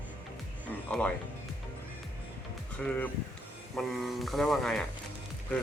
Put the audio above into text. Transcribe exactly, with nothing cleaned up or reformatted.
อืมอร่อย คือ มันเขาเรียกว่าไงอ่ะ คือ